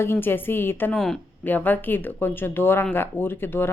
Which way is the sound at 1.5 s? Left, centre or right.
Left.